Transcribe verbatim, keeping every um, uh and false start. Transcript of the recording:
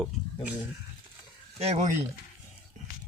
A Gogi.